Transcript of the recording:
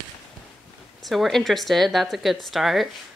So we're interested. That's a good start.